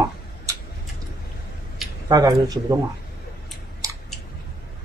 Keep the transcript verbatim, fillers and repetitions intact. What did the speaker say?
大概是吃不动了。